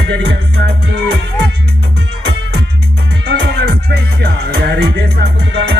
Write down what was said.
Menjadikan satu tontonan spesial dari Desa Petukangan.